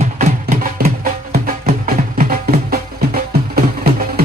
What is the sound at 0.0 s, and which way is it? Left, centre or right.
Music, right.